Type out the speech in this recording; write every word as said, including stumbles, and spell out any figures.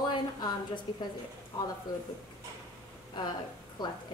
Um, just because it, all the fluid would uh, collect.